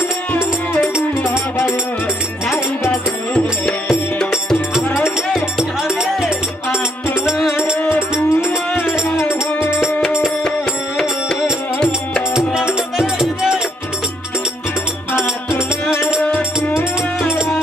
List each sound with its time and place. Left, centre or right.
4.8 s music: left
5.9 s music: centre
7.8 s music: left
12.7 s music: centre
15.1 s music: left
16.2 s music: left